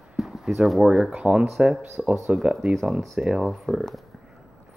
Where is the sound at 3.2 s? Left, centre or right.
Centre.